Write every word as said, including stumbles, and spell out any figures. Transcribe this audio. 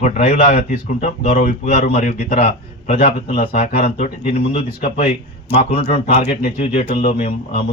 ఒక డ్రైవ్ లాగా తీసుకుంటాం. గౌరవ విప్ గారు మరియు ఇతర ప్రజాప్రతినిధుల సహకారంతో దీన్ని ముందుకు తీసుకుపోయి మాకున్నటువంటి టార్గెట్ని అచీవ్ చేయడంలో మేము ఆ,.